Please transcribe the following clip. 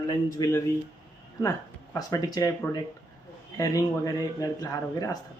Online jewellery है ना, कॉस्मॅटिकचे काही प्रोडक्ट, हेअरिंग वगैरे, गळ्यातील हार वगैरे असतात.